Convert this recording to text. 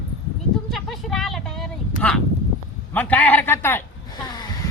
मी तुमच्या पशी राहायला तयार आहे. हा, मग काय हरकत नाही. हा.